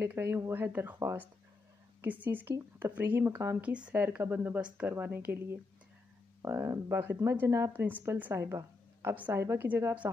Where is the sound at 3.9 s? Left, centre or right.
Right.